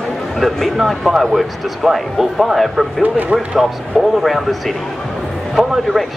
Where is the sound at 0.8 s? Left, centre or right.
Centre.